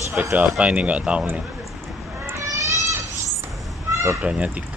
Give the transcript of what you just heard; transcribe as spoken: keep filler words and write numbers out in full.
Sepeda apa ini nggak tahu nih. Rodanya tiga.